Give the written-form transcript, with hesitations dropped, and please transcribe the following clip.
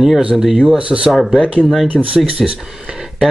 In the USSR back in 1960s.